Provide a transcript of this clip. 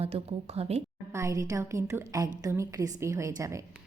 মতো কুক হবে, আর বাইরেটাও কিন্তু একদমই ক্রিস্পি হয়ে যাবে।